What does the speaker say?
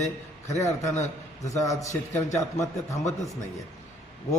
खऱ्या अर्थानं जसं आज शेतकऱ्यांच्या आत्महत्या थांबतच नाही आहेत.